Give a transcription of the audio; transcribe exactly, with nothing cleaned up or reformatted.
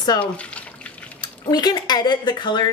So we can edit the colors.